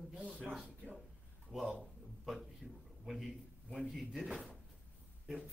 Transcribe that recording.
Citizen. Well, but when he did it, it